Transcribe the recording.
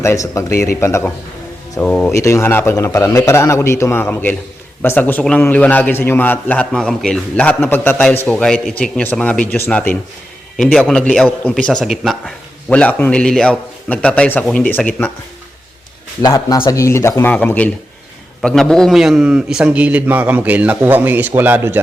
Tiles at magre-refund ako. So ito yung hanapan ko ng paraan. May paraan ako dito, mga kamukil. Basta gusto ko lang liwanagin sa inyo lahat, mga kamukil. Lahat ng pagta-tiles ko, kahit i-check nyo sa mga videos natin, hindi ako nag-layout umpisa sa gitna. Wala akong nili-layout. Nagta-tiles ako hindi sa gitna. Lahat nasa gilid ako, mga kamukil. Pag nabuo mo yung isang gilid, mga kamukil, nakuha mo yung eskwalado dyan.